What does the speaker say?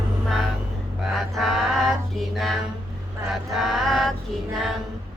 Maṃ padakkhiṇaṃ padakkhiṇaṃ.